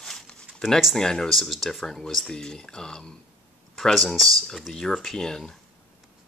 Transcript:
The next thing I noticed that was different was the presence of the European